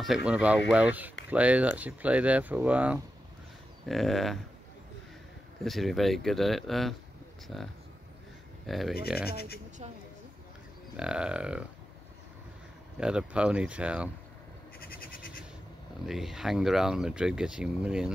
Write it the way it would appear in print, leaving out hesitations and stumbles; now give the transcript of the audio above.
I think one of our Welsh players actually played there for a while. Yeah. Didn't seem to be very good at it though. But, there we go. No. He had a ponytail. And he hanged around Madrid getting millions.